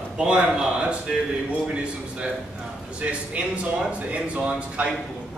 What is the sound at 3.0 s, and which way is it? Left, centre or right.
Speech, right.